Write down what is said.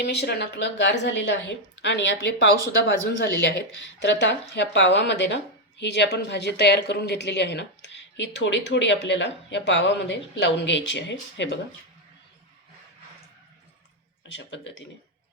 हे मिश्रण आपलं गार झालेलं आहे आणि आपले पावसुद्धा भाजून झालेले आहेत. तर आता ह्या पावामध्ये ना ही जी आपण भाजी तयार करून घेतलेली आहे ना, ही थोडी थोडी आपल्याला या पावामध्ये लावून घ्यायची आहे. हे बघा, अशा पद्धतीने.